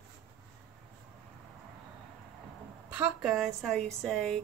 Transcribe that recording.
Paka is how you say